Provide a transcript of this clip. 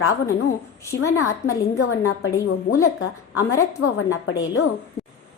ರಾವಣನು ಶಿವನ ಆತ್ಮಲಿಂಗವನ್ನು ಪಡೆಯುವ ಮೂಲಕ ಅಮರತ್ವವನ್ನು ಪಡೆಯಲು.